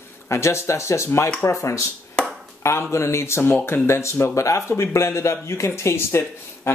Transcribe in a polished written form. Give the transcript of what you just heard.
And that's just my preference. I'm gonna need some more condensed milk. But after we blend it up, you can taste it. And